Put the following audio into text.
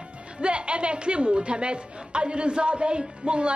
Və əməkli muteməd Ali Rıza bəy bunlar.